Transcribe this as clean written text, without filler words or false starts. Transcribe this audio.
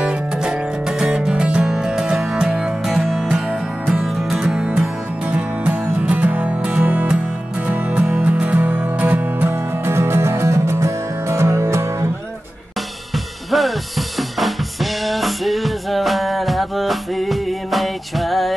Verse. Cynicism and apathy may try.